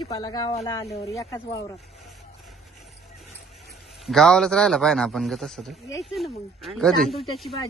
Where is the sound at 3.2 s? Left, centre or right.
Centre.